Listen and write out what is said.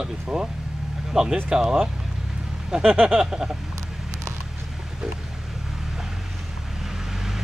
Before. Not in this car though.